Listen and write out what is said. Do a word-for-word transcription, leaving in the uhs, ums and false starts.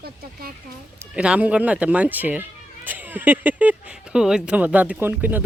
রামগড় না তো মানছে। ওই তোমার দাদি কোন কোন।